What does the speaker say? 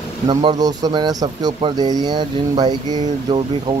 Number दोस्तों मैंने सबके ऊपर दे दिए हैं, जिन भाई की जो भी।